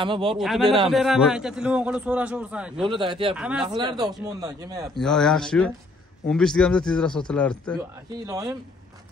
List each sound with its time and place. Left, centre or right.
0.0 s a man's voice: centre
0.4 s a man's voice: centre
2.9 s a man's voice: centre
3.3 s a man's voice: centre
3.6 s a man's voice: centre
4.9 s a man's voice: centre
8.3 s a man's voice: centre